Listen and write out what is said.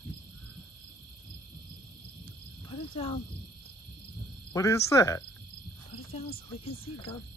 Put it down. What is that? Put it down so we can see. Go.